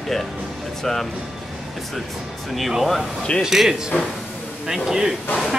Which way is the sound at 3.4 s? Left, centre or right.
Centre.